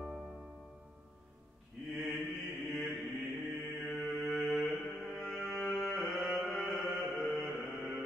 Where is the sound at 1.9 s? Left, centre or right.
Centre.